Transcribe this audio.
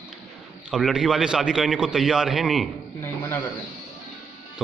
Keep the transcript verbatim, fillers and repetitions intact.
अब लड़की वाले शादी करने को तैयार हैं नहीं? नहीं, मना कर रहे हैं।